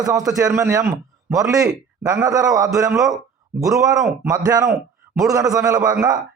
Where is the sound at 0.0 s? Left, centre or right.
Centre.